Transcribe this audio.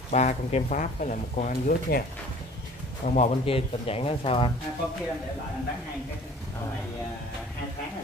Ba con kem Pháp với lại một con Angus nha. Con bò bên kia tình trạng nó sao anh? Con kia anh để lại anh bán hai cái. Con này 2 tháng.